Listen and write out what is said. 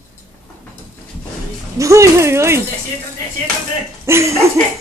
Uy, uy, uy. Siéntate, siéntate, siéntate.